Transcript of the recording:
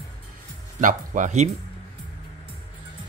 Độc và hiếm.